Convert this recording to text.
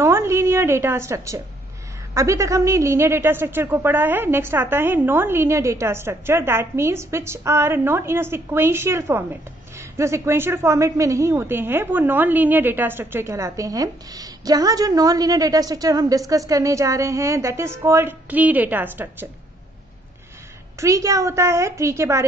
Non linear data structure. अभी तक हमने linear data structure को पढ़ा है, नेक्स्ट आता है non linear data structure, that means which are not in a sequential format. जो सिक्वेंशियल फॉर्मेट में नहीं होते हैं वो non linear data structure कहलाते हैं। यहाँ जो non linear data structure हम डिस्कस करने जा रहे हैं that is called tree data structure. Tree क्या होता है, ट्री के बारे